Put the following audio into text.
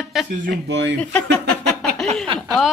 Preciso de um banho.